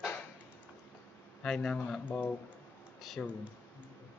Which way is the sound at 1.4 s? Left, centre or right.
Centre.